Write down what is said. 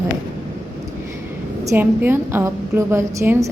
হয়। Champion of global change.